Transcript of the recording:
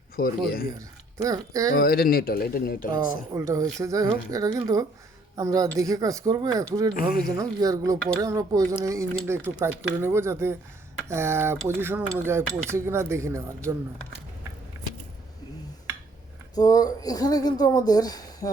Four gear. তো এটা neutral, এটা নিউট্রাল। উল্টা হয়েছে। যাই হোক, এটা কিন্তু আমরা দেখে কাজ করব অ্যাকুরেটভাবে যেন গিয়ারগুলো পরে। আমরা প্রয়োজনে ইঞ্জিনটা একটু কাজ করে নেব যাতে পজিশন অনুযায়ী পড়ছে কিনা দেখে নেওয়ার জন্য। তো এখানে কিন্তু আমাদের